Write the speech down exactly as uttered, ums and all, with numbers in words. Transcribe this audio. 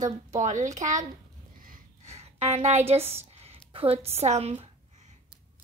The bottle cap, and I just put some.